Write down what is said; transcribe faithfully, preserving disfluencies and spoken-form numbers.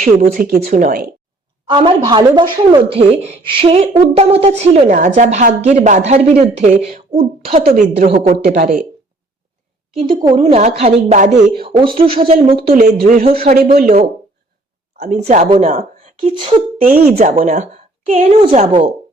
সে বুঝি কিছু নয়। আমার ভালোবাসার মধ্যে সে উদ্দামতা ছিল না যা ভাগ্যের বাধার বিরুদ্ধে উদ্ধত বিদ্রোহ করতে পারে। কিন্তু করুণা খানিক বাদে অশ্রুসজল মুখ তুলে দৃঢ় স্বরে বলল, আমি যাব না, কিছুতেই যাব না। কেন যাব?